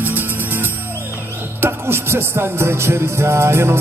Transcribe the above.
Tak už přestaň brečet, já jenom.